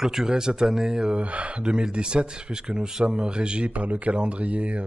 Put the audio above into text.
Clôturer cette année 2017, puisque nous sommes régis par le calendrier